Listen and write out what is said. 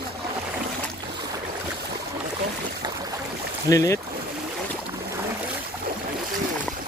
Maliliit.